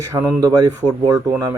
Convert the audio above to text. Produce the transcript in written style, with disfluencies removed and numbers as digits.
Sanandabari football tournament.